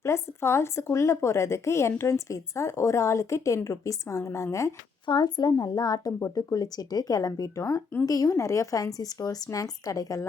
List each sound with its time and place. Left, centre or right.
0.0 s a woman's voice: left
4.2 s a woman's voice: left
5.0 s a woman's voice: left